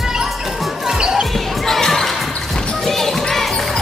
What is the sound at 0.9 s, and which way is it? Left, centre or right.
Basketball bounce, centre.